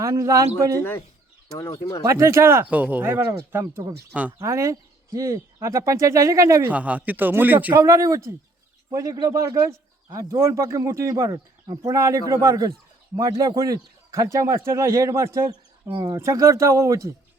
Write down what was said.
आणि लहानपणी पाठशाळा. हो, हो, हो. आहे बरोबर, थांबतो. आणि ही आता पंचायत झाली का नवी? हा हा तिथं मुलींची कौलारी होती. पलीकडं बारगज आणि दोन पाकी मोठी इमारत आणि पुन्हा अलीकडं बारगज. मधल्या खोलीत खालच्या मास्टरला हेड मास्टर शंकरता होती.